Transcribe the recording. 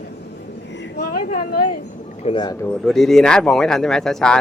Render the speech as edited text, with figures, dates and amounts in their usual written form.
มองไม่ทันเลย ขึ้นมาดูดูดีๆนะ มองไม่ทันใช่ไหมช้าๆ